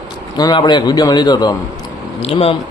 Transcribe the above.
અને આપણે એક વિડીયોમાં લીધો હતો, એમાં.